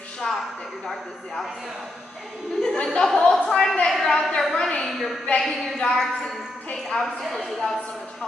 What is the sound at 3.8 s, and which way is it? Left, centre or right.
A woman's voice, centre.